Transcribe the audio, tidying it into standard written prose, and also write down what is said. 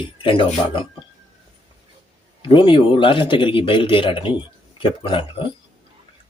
రెండవ భాగం. Romeo Lawrence దగ్గరికి బయలుదేరాడని చెప్పుకున్నాం కదా.